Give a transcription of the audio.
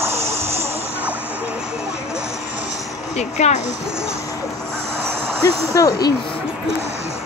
You guys, this is so easy.